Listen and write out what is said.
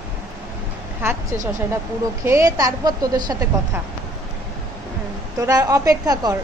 খাচ্ছে শশাটা পুরো খেয়ে তারপর তোদের সাথে কথা। তোরা অপেক্ষা কর।